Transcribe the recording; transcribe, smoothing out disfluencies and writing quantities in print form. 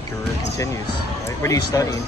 Career continues. Right? What are you studying?